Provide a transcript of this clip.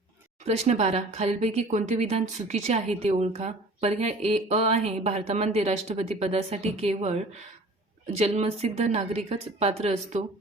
प्रश्न 12. खालीलपैकी कोणते विधान चुकीचे आहे ते ओळखा. पर्याय ए अ आहे, भारतामध्ये राष्ट्रपती पदासाठी केवळ जन्मसिद्ध नागरिकच पात्र असतो.